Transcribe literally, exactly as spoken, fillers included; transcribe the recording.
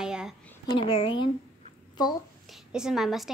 My uh, Hanoverian foal. This is my Mustang.